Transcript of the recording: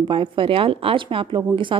By Faryal. आज मैं आप लोगों के साथ।